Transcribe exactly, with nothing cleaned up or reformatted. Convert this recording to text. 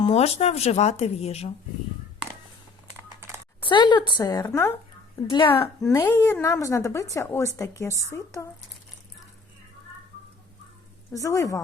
Можна вживати в їжу. Це люцерна. Для неї нам знадобиться ось таке сито. Зливаємо.